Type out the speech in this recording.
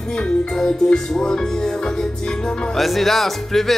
Vas-y, danse plus vite.